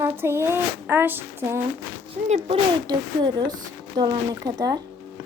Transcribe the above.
Limonatayı açtım. Şimdi buraya döküyoruz dolana kadar.